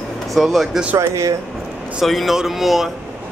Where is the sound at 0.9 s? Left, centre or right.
Right.